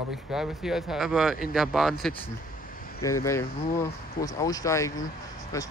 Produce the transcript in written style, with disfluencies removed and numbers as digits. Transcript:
Aber ich bleibe sicherheitshalber in der Bahn sitzen. Ich werde nur kurz aussteigen. Das